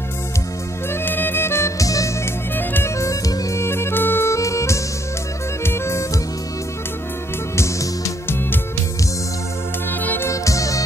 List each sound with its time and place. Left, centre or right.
1.0 s music: left
1.8 s music: left
2.5 s music: left
3.0 s music: left
7.5 s music: left
10.0 s music: left
10.3 s music: left